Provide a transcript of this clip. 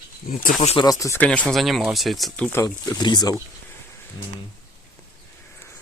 Ну, це прошлый раз хтось, звісно, займався, і це тут відрізав.